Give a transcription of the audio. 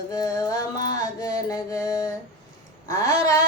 गवा मागन ग. आरा.